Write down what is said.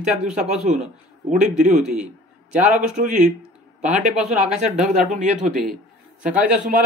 4 दिवसापासून उघडीप दिली होती. 4 ऑगस्ट रोजी पहाटेपासून आकाशात ढग दाटून येत होते. सकाळच्या सुमारास.